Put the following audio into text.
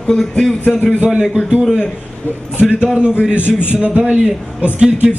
Колектив Центру візуальної культури солідарно вирішив, що надалі, оскільки